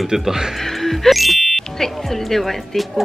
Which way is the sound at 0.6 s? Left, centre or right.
Centre.